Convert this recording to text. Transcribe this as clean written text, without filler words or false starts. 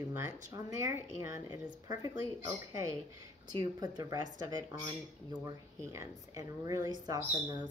Much on there, and it is perfectly okay to put the rest of it on your hands and really soften those.